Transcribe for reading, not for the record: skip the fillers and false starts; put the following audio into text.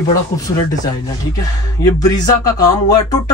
बड़ा खूबसूरत डिजाइन है, ठीक है। ये ब्रीजा का काम हुआ है, टोटल।